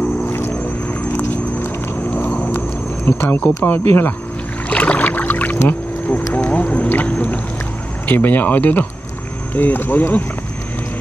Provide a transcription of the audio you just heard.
Tham kopang lebih lah. Kopang belah. Eh, banyak order tu. Eh, tak banyak ni.